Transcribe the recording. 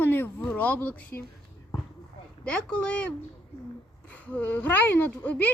Вони в Роблоксі. Деколи граю на.